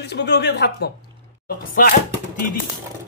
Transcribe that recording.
ليش بقولوا كذا تحطم؟ الصاعق TD.